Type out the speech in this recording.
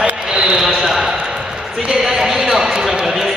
はい、ありがとうございました。続いて第2位のチーム発表です。